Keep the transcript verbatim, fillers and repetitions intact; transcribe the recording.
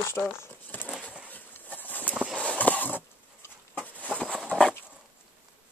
Stuff.